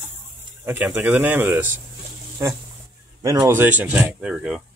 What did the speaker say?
I can't think of the name of this. Mineralization tank. There we go.